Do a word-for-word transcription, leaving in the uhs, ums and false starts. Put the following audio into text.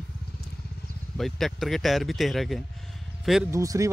भाई ट्रैक्टर के टायर भी तेरह के हैं। फिर दूसरी।